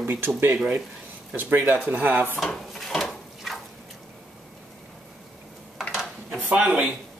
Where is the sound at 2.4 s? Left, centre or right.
Centre.